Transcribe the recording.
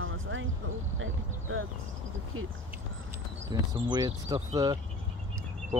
Little baby birds, they're cute. Doing some weird stuff there.